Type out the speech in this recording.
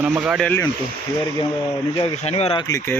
ನಮ್ಮ ಗಾಡಿ ಅಲ್ಲಿ ಉಂಟು. ಇವರಿಗೆ ನಿಜವಾಗಿ ಶನಿವಾರ ಹಾಕಲಿಕ್ಕೆ.